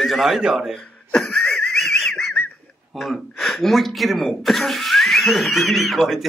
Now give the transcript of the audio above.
じゃないで、あれ。うん。思いっきりもう、プシュッって指加えて。